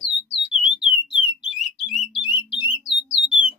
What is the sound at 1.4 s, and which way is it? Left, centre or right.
Music, centre.